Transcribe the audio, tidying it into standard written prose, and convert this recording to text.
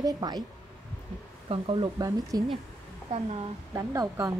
7. Cần câu lục 3m9 nha. Canh đánh đầu cần.